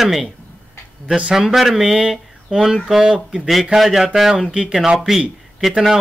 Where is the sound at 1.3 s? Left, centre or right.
Centre.